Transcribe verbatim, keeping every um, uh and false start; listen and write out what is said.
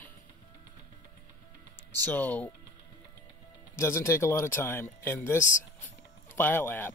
So, it doesn't take a lot of time, and this file app.